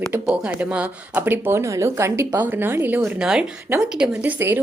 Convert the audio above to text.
விட்டு போகாதம்மா, அப்படி போனாலும் கண்டிப்பா ஒரு நாள் இல்லை ஒரு நாள் நம்மக்கிட்ட வந்து சேரும்.